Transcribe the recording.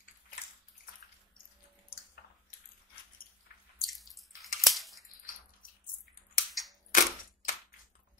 (no speech)